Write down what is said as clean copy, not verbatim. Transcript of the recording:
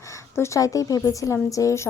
তো চাইতেই ভেবেছিলাম যে।